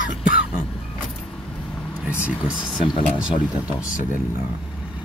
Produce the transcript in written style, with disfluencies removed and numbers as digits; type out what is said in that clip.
Eh sì, questa è sempre la solita tosse della.